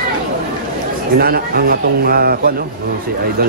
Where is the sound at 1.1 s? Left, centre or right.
Right.